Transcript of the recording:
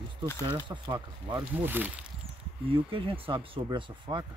Eles trouxeram essa faca, vários modelos. E o que a gente sabe sobre essa faca?